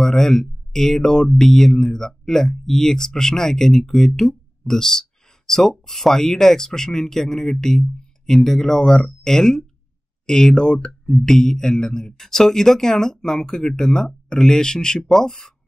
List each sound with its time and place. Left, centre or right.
0.0 s speech: centre